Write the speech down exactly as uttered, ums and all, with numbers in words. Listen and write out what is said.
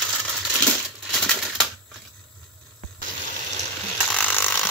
(no speech)